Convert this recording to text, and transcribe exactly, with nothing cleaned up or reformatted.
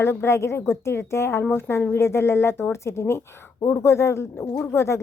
ಹಳಬ್ರಾಗಿದ್ರೆ ಗೊತ್ತಿರುತ್ತೆ, ಆಲ್ಮೋಸ್ಟ್ ನಾನು ವೀಡಿಯೋದಲ್ಲೆಲ್ಲ ತೋರಿಸಿದ್ದೀನಿ. ಊರ್ಗೋದಾಗ ಊರ್ಗೋದಾಗ.